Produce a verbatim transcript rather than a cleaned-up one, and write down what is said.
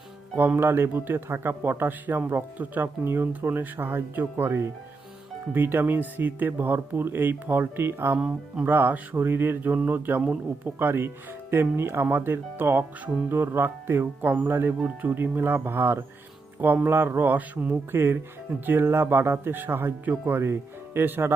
কমলা লেবুতে থাকা পটাশিয়াম রক্তচাপ নিয়ন্ত্রণে সাহায্য করে। ভিটামিন সিতে ভরপুর এই ফলটি আমরা শরীরের জন্য যেমন উপকারী, তেমনি আমাদের ত্বক সুন্দর রাখতেও কমলালেবুর জুড়ি মেলা ভার। কমলার রস মুখের জেল্লা বাড়াতে সাহায্য করে। এছাড়া।